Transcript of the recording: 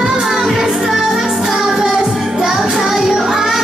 They'll tell you.